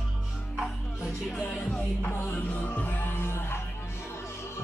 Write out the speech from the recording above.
But you gotta make mama proud.